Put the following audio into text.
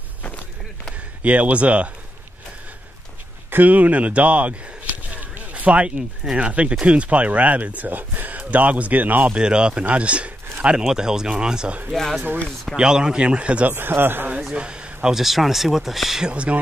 Yeah, it was a coon and a dog fighting, and I think the coon's probably rabid, so dog was getting all bit up, and I didn't know what the hell was going on, so. Yeah, that's what we just You all are on camera, heads up. I was just trying to see what the shit was going